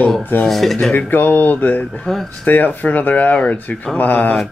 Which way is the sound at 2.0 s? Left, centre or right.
Centre.